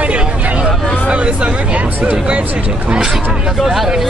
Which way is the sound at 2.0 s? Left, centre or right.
Right.